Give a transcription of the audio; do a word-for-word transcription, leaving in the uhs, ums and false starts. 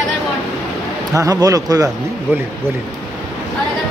अगर हाँ हाँ बोलो, कोई बात नहीं, बोलिए बोलिए। और अगर।